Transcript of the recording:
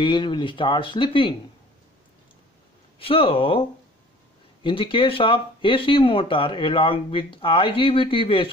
Wheel will start slipping. So, in the case of AC motor along with IGBT based